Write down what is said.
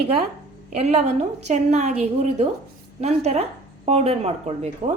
ಈಗ ಎಲ್ಲವನ್ನು ಚೆನ್ನಾಗಿ ಹುರಿದು ನಂತರ ಪೌಡರ್ ಮಾಡಿಕೊಳ್ಬೇಕು.